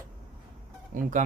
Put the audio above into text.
Un